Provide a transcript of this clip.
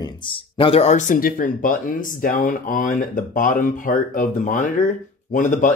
Now there are some different buttons down on the bottom part of the monitor. One of the buttons